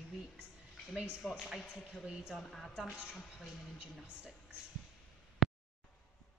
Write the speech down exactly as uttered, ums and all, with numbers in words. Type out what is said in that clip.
Weeks. The main sports that I take a lead on are dance, trampolining and gymnastics.